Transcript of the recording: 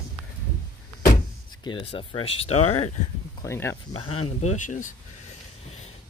Let's get us a fresh start. Clean out from behind the bushes.